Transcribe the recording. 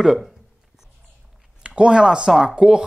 Com relação à cor,